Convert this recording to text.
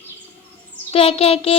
তো একে একে।